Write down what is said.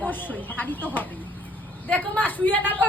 অবশ্যই ভারী তো হবেই। দেখো মা, শুয়ে না।